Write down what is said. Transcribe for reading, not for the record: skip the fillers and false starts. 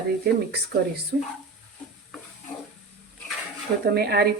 રીતે મિક્સ કરીશું. તો તમે આ રીતે.